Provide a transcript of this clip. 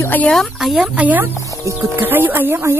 Ayam, ayam, ayam. Ikut kakak yuk ayam, ayam.